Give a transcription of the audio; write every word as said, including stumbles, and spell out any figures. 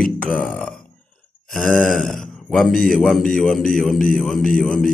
Eh, wambie wambie wambie wambie wambie wambie.